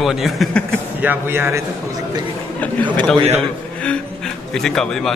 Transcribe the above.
ꯌꯥꯕꯨ ꯌꯥꯔꯦꯗ ꯍꯧꯖꯤꯛꯇꯒꯤ꯫ ꯇꯧꯒꯦ, ꯇꯧ꯫ ꯚꯦꯛꯁꯤꯟ ꯀꯥꯞꯄꯗꯤ ꯃꯥ꯫